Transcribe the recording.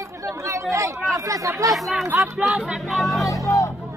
Haplas, haplas, haplas, haplas.